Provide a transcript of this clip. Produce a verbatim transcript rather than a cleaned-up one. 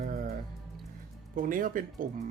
พวกนี้ก็เป็นปุ่ม